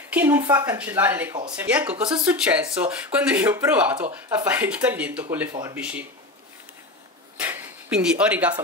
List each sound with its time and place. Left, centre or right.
0.1 s a woman's voice: centre
5.5 s a woman's voice: centre
5.8 s speech: centre
7.3 s a sound: centre